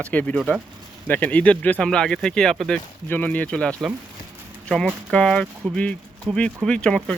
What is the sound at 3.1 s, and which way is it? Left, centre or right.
Speech, centre.